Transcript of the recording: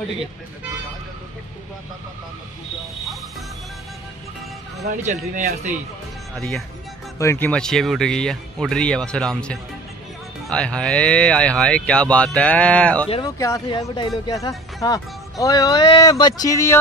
हवा नहीं चल रही ना यार, सही आ रही है। और इनकी मच्छियाँ भी उड़ गई है, उड़ रही है बस आराम से। आय हाय आय हाय, क्या बात है यार। वो क्या था यार, वो डायलॉग क्या था? हाँ, ओए ओए मच्छी दी।